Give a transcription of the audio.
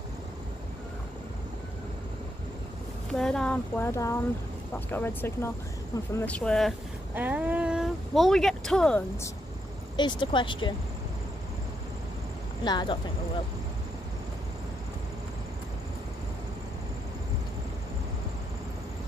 They're down, we're down. That's got a red signal. I'm from this way. Will we get turns? Is the question. No, I don't think we will.